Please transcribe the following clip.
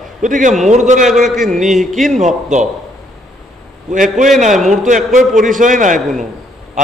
গতিকে মোৰ দৰে এগৰাকী নিঃকিন ভক্ত, একোৱেই নাই, মোৰতো একোৱে পৰিচয় নাই কোনো।